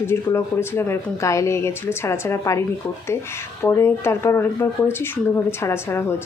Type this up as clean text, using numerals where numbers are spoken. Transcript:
সুজির পোলাও করেছিলাম, এরকম গায়ে লেগে গেছিলো, ছাড়া ছাড়া পারিনি করতে। পরে তারপর অনেকবার করেছি, সুন্দরভাবে ছাড়া ছাড়া হয়েছে।